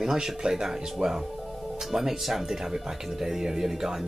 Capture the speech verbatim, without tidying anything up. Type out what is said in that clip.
I mean, I should play that as well. My mate Sam did have it back in the day, you know, the only guy in